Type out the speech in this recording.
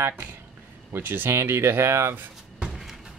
Which is handy to have.